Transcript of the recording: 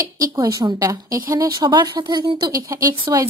ইকুয়েশনটা এখানে সবার সাথে কিন্তু এক্স ওয়াই।